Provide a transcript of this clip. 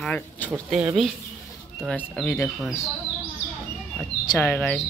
बाहर छोड़ते हैं अभी। तो गाइस अभी देखो गाइस अच्छा है गाइस।